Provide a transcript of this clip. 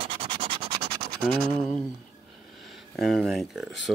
And an anchor. So